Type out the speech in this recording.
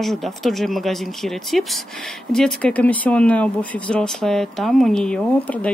Да, в тот же магазин Kira Tips, детская комиссионная обувь и взрослая, там у нее